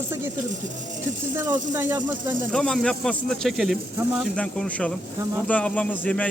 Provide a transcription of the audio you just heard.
Olursa getiririm tüp. Tüp sizden olsun, ben yapmaz benden olsun. Tamam, yapmasını da çekelim. Tamam. Şimdiden konuşalım. Tamam. Burada ablamız yemeği.